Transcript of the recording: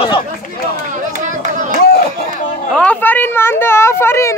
آفرین مانده، آفرین.